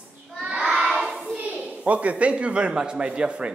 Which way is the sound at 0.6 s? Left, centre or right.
Centre.